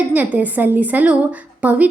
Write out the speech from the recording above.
ಕೃತಜ್ಞತೆ ಸಲ್ಲಿಸಲು.